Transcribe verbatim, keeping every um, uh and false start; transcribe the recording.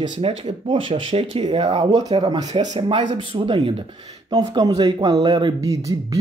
Cinética. Poxa, achei que a outra era, mas essa é mais absurda ainda. Então ficamos aí com a letter B de.